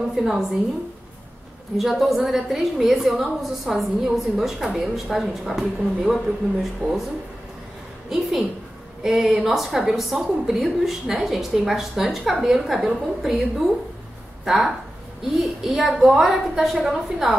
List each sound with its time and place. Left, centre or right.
0.1 s a woman's voice: centre
1.8 s a woman's voice: centre
8.1 s a woman's voice: centre
14.4 s a woman's voice: centre